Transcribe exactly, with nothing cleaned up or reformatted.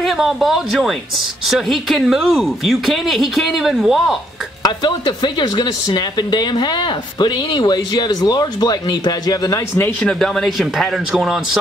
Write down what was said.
Him on ball joints so he can move. You can't, he can't even walk. I feel like the figure's gonna snap in damn half. But anyways, you have his large black knee pads. You have the nice Nation of Domination patterns going on.